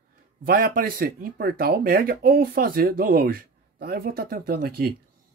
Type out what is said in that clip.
Vai aparecer importar o Mega ou fazer download. Tá? Eu vou estar tentando aqui.